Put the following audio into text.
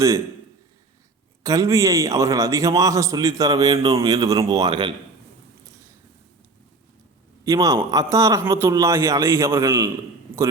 கல்வியை அவர்கள் அதிகமாக சொல்லித்தர வேண்டும் என்று விரும்புவார்கள். இமாம் அத்தா ரஹ்மத்துல்லாஹி அலைஹி அவர்கள்.